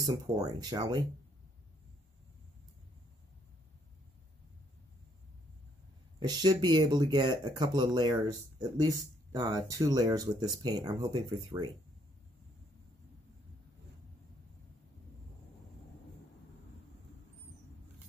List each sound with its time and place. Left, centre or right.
0.0 s speech: centre
6.1 s speech: centre